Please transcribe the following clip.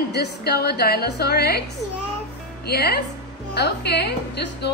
Discover dinosaur eggs? Yes. Yes? Okay, just go.